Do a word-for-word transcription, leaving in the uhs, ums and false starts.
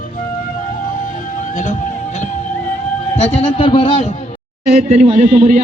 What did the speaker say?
Hello hello त्याच्यानंतर भराड त्यांनी माझ्यासमोर या.